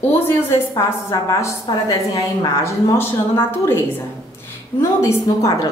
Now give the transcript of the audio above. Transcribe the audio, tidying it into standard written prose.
Use os espaços abaixo para desenhar imagens mostrando a natureza. No quadro.